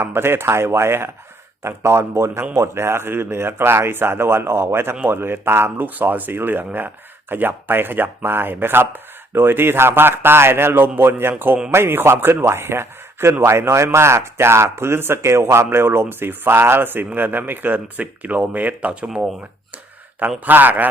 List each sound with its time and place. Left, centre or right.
0.0 s a man's voice: right
5.8 s a man's voice: right
20.4 s speech: right